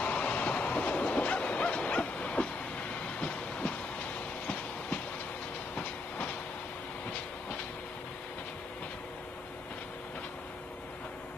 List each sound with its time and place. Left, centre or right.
0.0 s train: left